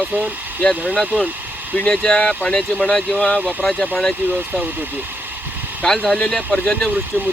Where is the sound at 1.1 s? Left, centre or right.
Centre.